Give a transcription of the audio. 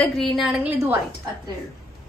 Green ആണെങ്കിൽ ഇത് white, അത്രേ ഉള്ളൂ.